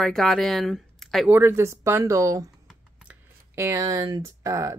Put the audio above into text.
I got in, I ordered this bundle, and